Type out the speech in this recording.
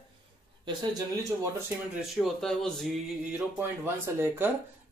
जैसे जनरली जो water cement ratio होता है वो 0.1 से लेकर